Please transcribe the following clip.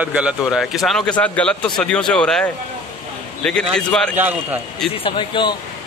गलत हो रहा है, किसानों के साथ गलत तो सदियों से हो रहा है, लेकिन इस बार जाग उठा है। इसी समय क्यों?